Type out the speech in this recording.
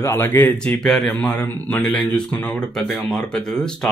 అలాగే GPR MRM మండి line చూసుకున్నా కూడా పెద్దగా మార్పు.